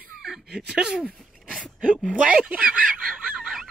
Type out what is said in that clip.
Just wait.